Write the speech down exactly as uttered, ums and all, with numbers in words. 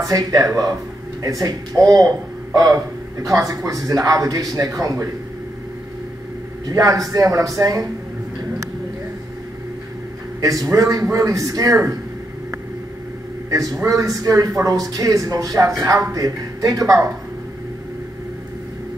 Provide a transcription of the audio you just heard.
Take that love and take all of the consequences and the obligation that come with it. Do y'all understand what I'm saying? It's really, really scary. It's really scary for those kids and those shots out there. Think about